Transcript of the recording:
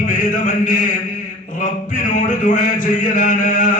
ഭേദമന്യേ റബ്ബിനോട് ദുആ ചെയ്യലാണ്.